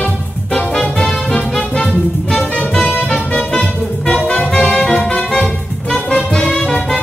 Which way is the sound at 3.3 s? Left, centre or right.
Centre.